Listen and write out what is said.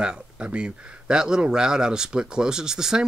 I mean, that little route out of split close, it's the same